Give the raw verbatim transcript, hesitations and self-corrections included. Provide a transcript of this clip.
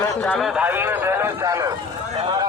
ચાલો ભાઈઓ બહેનો, ચાલો.